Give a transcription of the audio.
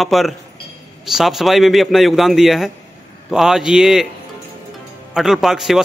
पर साफ सफाई में भी अपना योगदान दिया है। तो आज ये अटल पार्क सेवा।